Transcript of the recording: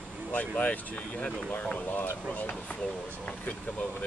Like last year, you had to learn a lot on the floor. You couldn't come up with